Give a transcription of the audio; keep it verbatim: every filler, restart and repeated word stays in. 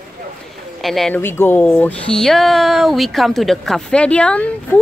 And then we go here, we come to the Cafedium.